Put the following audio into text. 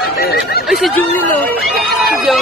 Ay, si Julian, oh. Si.